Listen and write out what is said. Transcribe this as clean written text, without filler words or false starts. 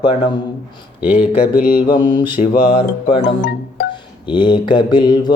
ఏకబిల్వం శివార్పణం, ఏకబిల్వం.